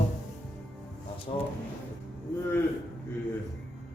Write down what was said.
다섯. 오늘 그.